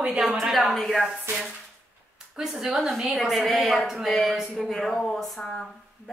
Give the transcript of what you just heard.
Vediamo, raga. A me, grazie. Questo secondo me pepe costa 3-4 euro sicuro. Pepe rosa.